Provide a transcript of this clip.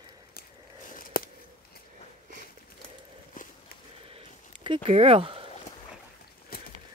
Good girl.